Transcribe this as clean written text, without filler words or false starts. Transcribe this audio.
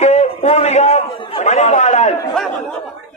Poorvika Manibalan.